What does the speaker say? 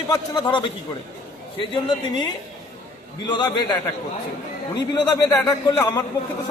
পাচ্ছে না, ধরাবে কি করে? সেই জন্য তিনি below the belt attack করছে। উনি below the belt attack করলে আমার পক্ষে তো।